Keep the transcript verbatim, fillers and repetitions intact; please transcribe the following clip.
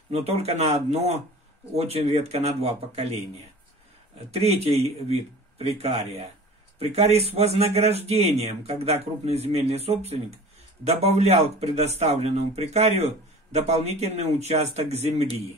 Но только на одно, очень редко на два поколения. Третий вид прекария. Прекарий с вознаграждением, когда крупный земельный собственник добавлял к предоставленному прекарию дополнительный участок земли.